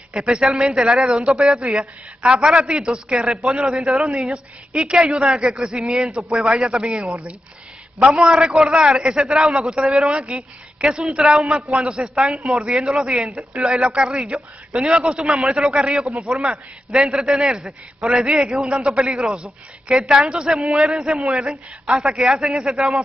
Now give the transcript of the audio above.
Especialmente el área de odontopediatría, aparatitos que reponen los dientes de los niños y que ayudan a que el crecimiento pues vaya también en orden. Vamos a recordar ese trauma que ustedes vieron aquí, que es un trauma cuando se están mordiendo los dientes, los carrillos. Los niños acostumbran a morderse los carrillos como forma de entretenerse, pero les dije que es un tanto peligroso, que tanto se muerden, se muerden, hasta que hacen ese trauma.